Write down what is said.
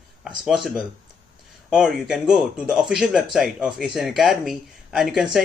as possible. Or you can go to the official website of Ace Academy and you can send